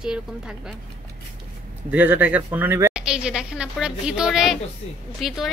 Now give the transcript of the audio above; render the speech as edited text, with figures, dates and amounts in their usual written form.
এরকম থাকবে। 2000 টাকার পণ্য নিবে। এই যে দেখেন আপুরা, ভিতরে ভিতরে।